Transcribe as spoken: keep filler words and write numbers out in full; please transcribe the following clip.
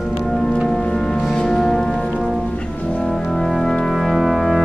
(no speech)